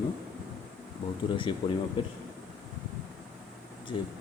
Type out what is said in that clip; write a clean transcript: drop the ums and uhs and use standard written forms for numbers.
ভৌত রাশি পরিমাপের যে।